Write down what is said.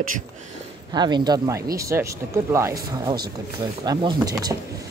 Having done my research, The Good Life, that was a good programme, wasn't it?